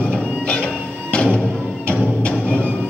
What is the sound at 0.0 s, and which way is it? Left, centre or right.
Music, centre.